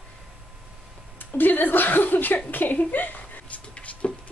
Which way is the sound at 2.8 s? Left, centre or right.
Left.